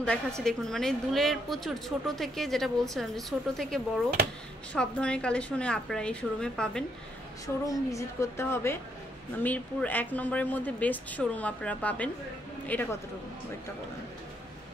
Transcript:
দেখাচ্ছি দেখুন, মানে দুলের প্রচুর, ছোট থেকে যেটা বলছিলাম যে ছোট থেকে বড় সব ধরনের কালেকশনে আপনারা এই শোরুমে পাবেন। শোরুম ভিজিট করতে হবে, মিরপুর 1 নম্বরের মধ্যে বেস্ট শোরুম আপনারা পাবেন। এটা কতটুকু ওয়েটটা বলেন?